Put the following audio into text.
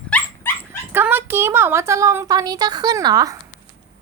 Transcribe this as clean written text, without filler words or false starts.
ก็เมื่อกี้บอกว่าจะลงตอนนี้จะขึ้นเหรอ?